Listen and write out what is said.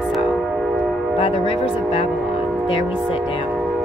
Exile. By the rivers of Babylon, there we sit down.